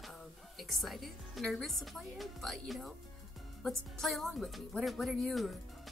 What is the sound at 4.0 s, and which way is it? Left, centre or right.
Speech, centre.